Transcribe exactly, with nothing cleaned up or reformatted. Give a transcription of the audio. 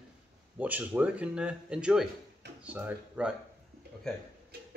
Watch us work and uh, enjoy. So, right, okay.